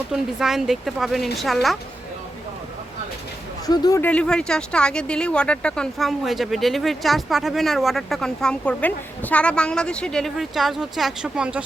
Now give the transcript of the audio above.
নতুন ডিজাইন দেখতে পাবেন ইনশাল্লাহ। শুধু ডেলিভারি চার্জটা আগে দিলেই অর্ডারটা কনফার্ম হয়ে যাবে। ডেলিভারি চার্জ পাঠাবেন আর অর্ডারটা কনফার্ম করবেন। সারা বাংলাদেশে ডেলিভারি চার্জ হচ্ছে 150।